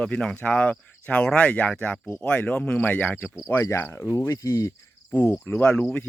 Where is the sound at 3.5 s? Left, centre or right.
Left.